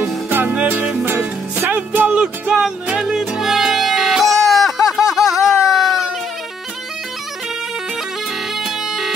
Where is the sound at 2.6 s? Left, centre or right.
Centre.